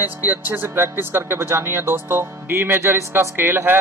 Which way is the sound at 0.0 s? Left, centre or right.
Right.